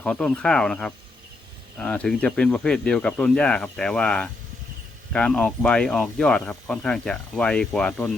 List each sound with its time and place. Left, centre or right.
0.0 s speech: centre